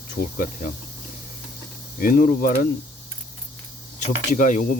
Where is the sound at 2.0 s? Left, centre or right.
Left.